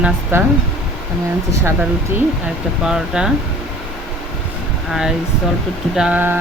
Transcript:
নাস্তা আমি আনছি সাদা রুটি আর একটা পরোটা আর অল্প একটু।